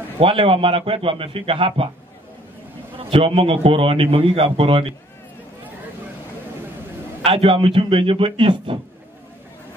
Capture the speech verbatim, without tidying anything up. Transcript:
Wale wa Marakwet wamefika hapa. Chomongo koroni, mungikab koroni. Ajwa mjumbe nyebo East.